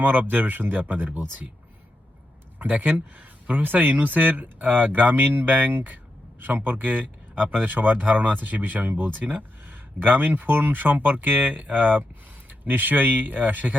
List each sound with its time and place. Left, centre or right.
0.0 s speech: right
2.6 s speech: right